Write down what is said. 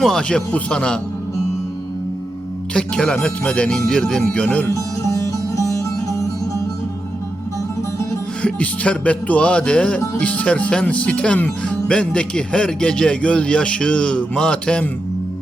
Mu acep bu sana? Tek kelam etmeden indirdin gönül. İster beddua de, istersen sitem, bendeki her gece gözyaşı, matem.